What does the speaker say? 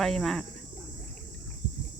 มาก